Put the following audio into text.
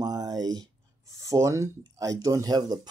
My phone, I don't have the